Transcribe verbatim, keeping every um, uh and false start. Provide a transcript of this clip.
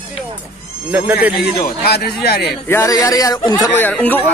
ꯅꯠꯇꯦ। ꯊꯥꯗ꯭ꯔꯁꯨ ꯌꯥꯔꯦ। ꯌꯥꯔꯦ ꯌꯥꯔꯦ ꯌꯥꯔꯦ, ꯎꯪꯊꯠꯂꯣ ꯌꯥꯔꯦ, ꯎꯪ।